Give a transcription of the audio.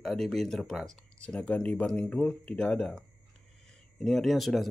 ADB Enterprise, sedangkan di Burning Tool tidak ada. Ini artinya sudah.